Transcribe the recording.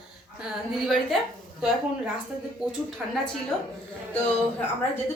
দিদি বাড়িতে। তো এখন রাস্তাতে প্রচুর ঠান্ডা ছিল, তো আমরা যেহেতু।